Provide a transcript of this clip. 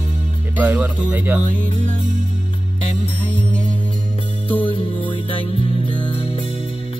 Tuyệt vời luôn, quý vị thấy chưa? Em hay nghe tôi ngồi đánh đàn.